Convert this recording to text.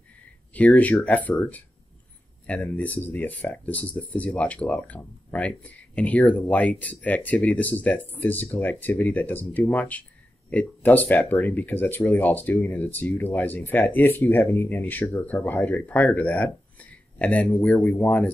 Here is your effort, and then this is the effect. This is the physiological outcome, right? And here, the light activity, this is that physical activity that doesn't do much. It does fat burning because that's really all it's doing is it's utilizing fat if you haven't eaten any sugar or carbohydrate prior to that. And then where we want is